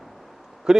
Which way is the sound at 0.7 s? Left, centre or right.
Centre.